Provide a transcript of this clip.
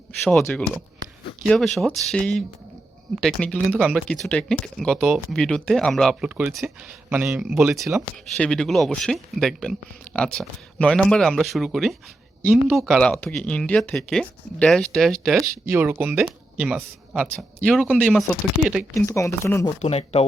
সহজ এগুলো। কীভাবে সহজ সেই টেকনিকগুলো কিন্তু আমরা কিছু টেকনিক গত ভিডিওতে আমরা আপলোড করেছি, মানে বলেছিলাম, সেই ভিডিওগুলো অবশ্যই দেখবেন। আচ্ছা, 9 নম্বরে আমরা শুরু করি। ইন্দো কারা অর্থ কি ইন্ডিয়া থেকে dash dash dash ইয়োরোকন্দে ইমাস। আচ্ছা, ইয়োরোকন্দে ইমাস অর্থ কি? এটা কিন্তু আমাদের জন্য নতুন একটা।